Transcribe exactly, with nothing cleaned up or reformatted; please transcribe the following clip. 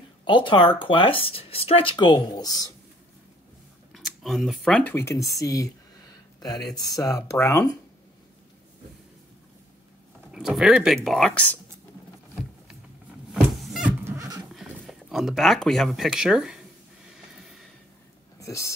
Altar Quest Stretch Goals. On the front, we can see that it's uh, brown. It's a very big box. On the back, we have a picture. This